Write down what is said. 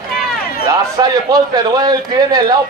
La Salle Paul Teruel tiene la